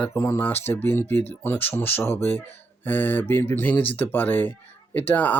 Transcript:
তারেক রহমান না আসলে বিএনপির অনেক সমস্যা হবে, বিএনপি ভেঙে যেতে পারে। এটা।